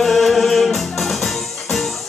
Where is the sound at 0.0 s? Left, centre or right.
Centre.